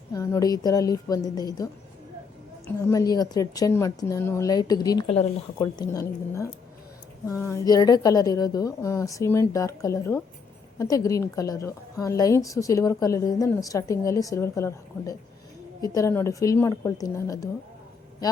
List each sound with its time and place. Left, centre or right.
0.1 s a woman's voice: centre
7.3 s a woman's voice: centre